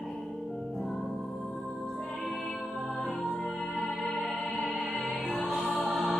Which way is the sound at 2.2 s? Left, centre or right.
Centre.